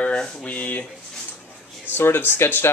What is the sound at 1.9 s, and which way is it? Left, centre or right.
Speech, left.